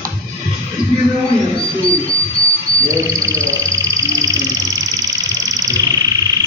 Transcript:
Yella win yessuy.